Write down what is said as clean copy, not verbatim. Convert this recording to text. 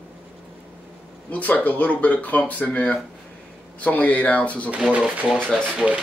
Looks like a little bit of clumps in there. It's only 8 ounces of water, of course. That's what